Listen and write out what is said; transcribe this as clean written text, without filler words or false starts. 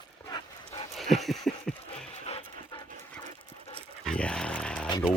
이야,